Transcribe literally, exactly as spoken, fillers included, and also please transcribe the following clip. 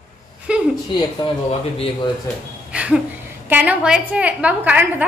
ছি, একদম বাবাকে বিয়ে করেছে। কেন হয়েছে বাবু, কারণটা?